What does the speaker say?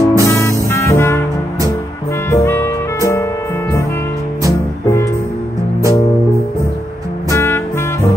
(no speech)